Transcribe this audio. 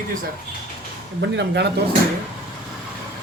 Sir, ಬನ್ನಿ, ನಮ್ಮ ಗಾಣ ತೋರಿಸ್ತೀವಿ.